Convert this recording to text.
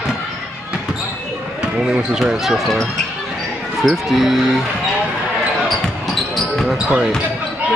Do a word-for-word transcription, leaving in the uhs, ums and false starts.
Only with his right so far. fifty. Not quite.